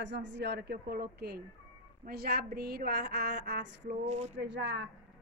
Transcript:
Às 11 horas que eu coloquei. Mas já abriram as flores, outras já.